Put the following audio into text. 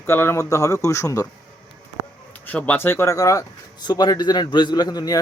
কালারের মধ্যে হবে, খুবই সুন্দর। সব বাছাই করা করা সুপার হিট ডিজাইনের ড্রেসগুলো কিন্তু নিয়ে।